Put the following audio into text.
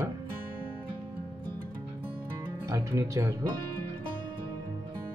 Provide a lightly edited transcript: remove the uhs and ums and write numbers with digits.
আর একটু নিচে আসবো।